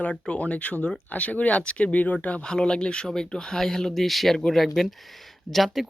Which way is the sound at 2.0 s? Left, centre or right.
Left.